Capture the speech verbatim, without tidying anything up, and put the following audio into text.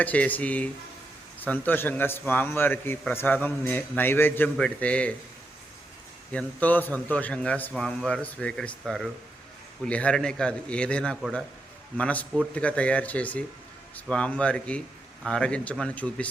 చేసి సంతోషంగా స్వామివారికి ప్రసాదం నైవేద్యం పెడితే ఎంతో సంతోషంగా స్వామివారు స్వీకరిస్తారు. పులిహోరనే కాదు, ఏదైనా కూడా మనస్ఫూర్తిగా తయారు చేసి స్వామివారికి ఆరగించమని చూపిస్తే.